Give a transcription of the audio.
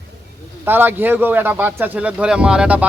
তারা ঘেউ ঘেউ একটা বাচ্চা ছেলে ধরে মার, একটা।